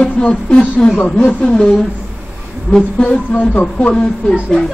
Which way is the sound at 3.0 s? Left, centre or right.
Left.